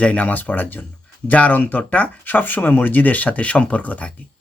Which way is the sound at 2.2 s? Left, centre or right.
Left.